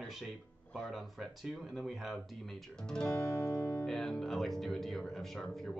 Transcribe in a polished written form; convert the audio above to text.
Shape barred on fret 2, and then we have D major. And I like to do a D over F sharp if you're